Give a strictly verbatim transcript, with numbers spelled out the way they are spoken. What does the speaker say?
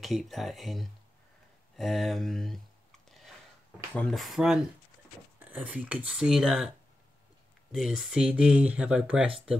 Keep that in. Um, from the front, if you could see that, there's C D. If I press the